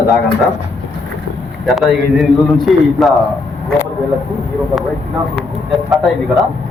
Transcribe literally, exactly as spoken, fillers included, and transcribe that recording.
జాగంతా ఎట్లా ఇది ఇల్లు నుంచి ఇట్లా లోపలికి వెళ్ళొచ్చు. ఈ రూమ్ కూడా చిన్న room, just cut అయింది ఇక్కడ.